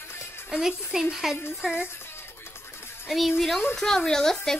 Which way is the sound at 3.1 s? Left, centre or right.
Centre.